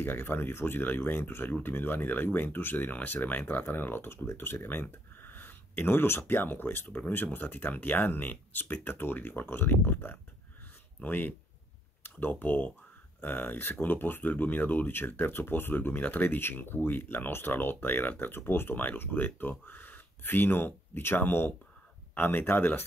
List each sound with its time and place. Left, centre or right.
0.0 s speech: left